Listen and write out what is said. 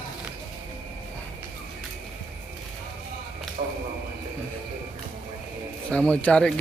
Saya mau cari.